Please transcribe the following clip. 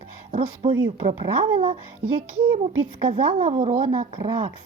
Розповів про правила, які йому підсказала ворона Кракс.